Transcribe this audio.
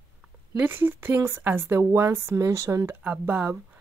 Little things as the ones mentioned above.